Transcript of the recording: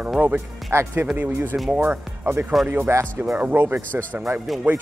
Aerobic activity, we're using more of the cardiovascular aerobic system, right? We're doing weight